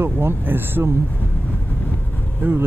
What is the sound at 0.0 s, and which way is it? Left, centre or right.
Speech, right.